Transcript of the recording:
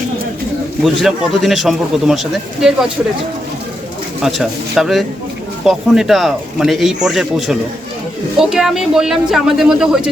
বলছিলাম, কতদিনের সম্পর্ক তোমার সাথে? 1.5 বছরের। আচ্ছা, তারপরে কখন এটা মানে এই পর্যায়ে পৌঁছলো? ওকে আমি বললাম যে আমাদের মধ্যে হয়েছে।